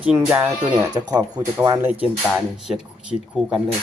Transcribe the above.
จริงยาตัวเนี้ยจะครอบคู่จักรวาลเลยเจนตานี่ฉีดคู่กันเลย